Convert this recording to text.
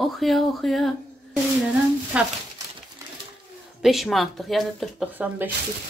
Oxuya, oxuya. Tak. 5 manatlıq, yəni 4.95-lik.